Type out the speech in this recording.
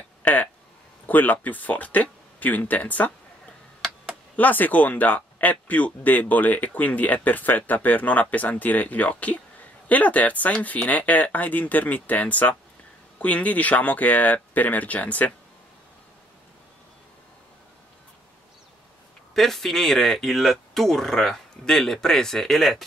È quella più forte, più intensa. La seconda è più debole e quindi è perfetta per non appesantire gli occhi. E la terza infine è ad intermittenza, quindi diciamo che è per emergenze. Per finire il tour delle prese elettriche